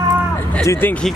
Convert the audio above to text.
Do you think he